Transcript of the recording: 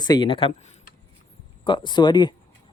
4นะครับ ก็สวยดี